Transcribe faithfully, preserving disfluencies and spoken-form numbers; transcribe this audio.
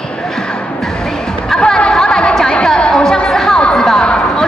啊，不然你好歹也讲一个偶像是耗子吧。偶